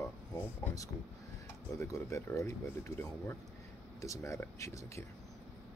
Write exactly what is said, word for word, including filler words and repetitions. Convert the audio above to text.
Home or in school, whether they go to bed early, whether they do their homework, it doesn't matter. She doesn't care.